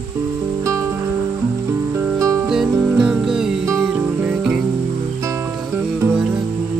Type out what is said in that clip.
දැන් ළඟයි හිරු නැගෙන්න තව වරක්.